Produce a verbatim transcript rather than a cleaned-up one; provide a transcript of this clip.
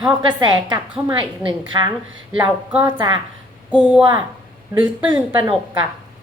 พอกระแสกลับเข้ามาอีกหนึ่งครั้ง เราก็จะกลัวหรือตื่นตระหนกกับ